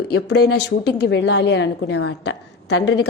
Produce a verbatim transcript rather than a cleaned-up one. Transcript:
ఎప్పుడైనా షూటింగ్కి వెళ్ళాలి అని అనుకునేవాట. తండ్రిని.